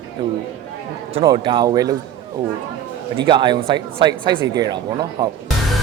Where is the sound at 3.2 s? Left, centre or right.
Centre.